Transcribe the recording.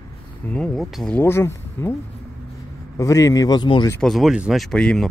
Ну вот, вложим. Ну, время и возможность позволить, значит, поедем на